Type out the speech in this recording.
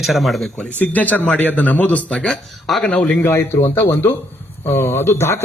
ಮಾಡಬೇಕು. ಅಲ್ಲಿ ಸಿಗ್ನೇಚರ್ ಮಾಡಿ ಅದನ್ನ ನಮೂದಿಸಿದಾಗ ಆಗ ನಾವು ಲಿಂಗಾಯತರು ಅಂತ ಒಂದು ಅದು ದಾಖಲೆ.